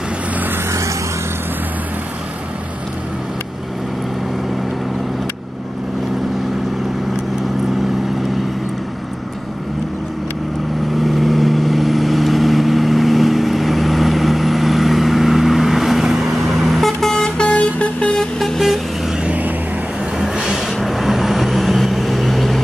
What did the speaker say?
(no speech)